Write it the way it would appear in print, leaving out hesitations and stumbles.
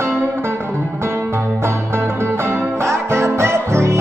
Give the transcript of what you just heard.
I got that green.